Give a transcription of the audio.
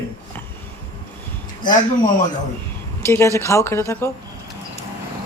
একদম নর্মাল হবে। ঠিক আছে, খাও, খেতে থাকো।